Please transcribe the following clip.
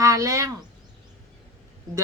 ค่าแรง